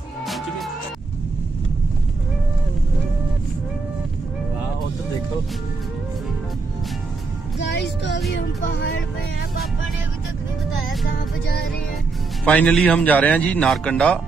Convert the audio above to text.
वाह, उधर देखो। गाइस तो अभी हम पहाड़ पे हैं, पापा ने अभी तक नहीं बताया कहाँ पे जा रहे हैं। फाइनली हम जा रहे हैं जी नारकंडा।